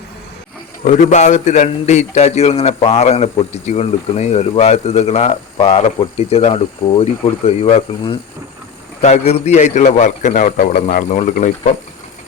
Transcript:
ഒരു ഭാഗത്ത് രണ്ട് ഹിറ്റാച്ചികൾ ഇങ്ങനെ പാറ ഇങ്ങനെ പൊട്ടിച്ചു കൊണ്ടിരിക്കണേ. ഒരു ഭാഗത്ത് ഇതൊക്കെ പാറ പൊട്ടിച്ചതാണ് കോരി കൊടുത്ത് ഒഴിവാക്കുന്നത്. തകൃതിയായിട്ടുള്ള വർക്ക് തന്നെ അവിടെ നടന്നുകൊണ്ടിരിക്കണത് ഇപ്പം.